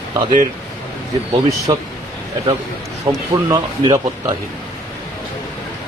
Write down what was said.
তাদের যে ভবিষ্যৎ, এটা সম্পূর্ণ নিরাপত্তাহীন।